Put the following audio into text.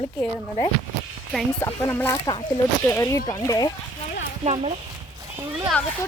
കയറുന്നത് ഫ്രണ്ട്സ്. അപ്പോൾ നമ്മൾ ആ കാട്ടിലോട്ട് കയറിയിട്ടുണ്ടേ. നമ്മൾ അകത്തോട്ട്.